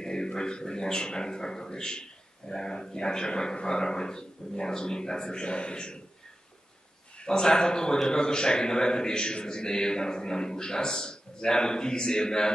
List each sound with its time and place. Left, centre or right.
0.0 s speech: centre
7.2 s a man's voice: centre